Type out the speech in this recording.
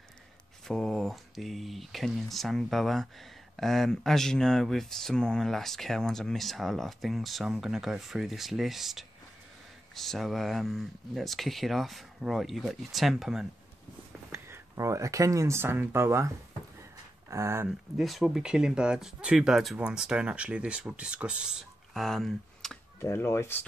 for the Kenyan sand boa. As you know, with some of my last care ones, I miss out a lot of things, so I'm going to go through this list. So let's kick it off. Right, you got your temperament. Right, a Kenyan sand boa. This will be killing birds, two birds with one stone actually. This will discuss their lifestyle.